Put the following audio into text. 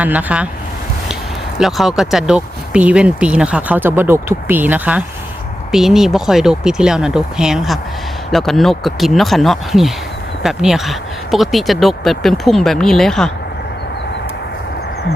นะคะ แล้วเขาก็จะดกปีเว้นปีนะคะ เขาจะบ่ดกทุกปีนะคะ ปีนี้บ่ค่อยดกปีที่แล้วนะดกแฮงค่ะ แล้วก็นกก็กินเนาะค่ะเนาะนี่แบบนี้ค่ะ ปกติจะดกแบบเป็นพุ่มแบบนี้เลยค่ะ